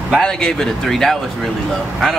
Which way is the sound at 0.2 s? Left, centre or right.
Centre.